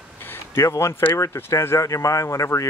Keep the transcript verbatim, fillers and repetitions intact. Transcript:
Do you have one favorite that stands out in your mind whenever you